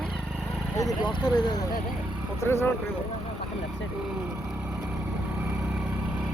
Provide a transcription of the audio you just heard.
ఇది clock tower, ఇది ఉత్తరేశ్వరం అంటారు. పక్కన లెఫ్ట్ సైడ్.